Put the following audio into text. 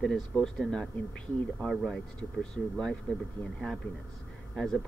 that is supposed to not impede our rights to pursue life, liberty, and happiness, as